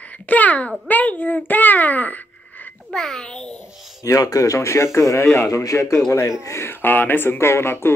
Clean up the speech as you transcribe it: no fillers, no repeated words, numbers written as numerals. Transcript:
Yog kawg zoo siab kawg na yom, zoo siab kawg ua li neb xwb nkauj no kuj.